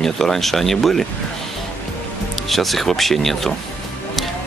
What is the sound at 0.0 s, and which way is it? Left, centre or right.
Speech, centre.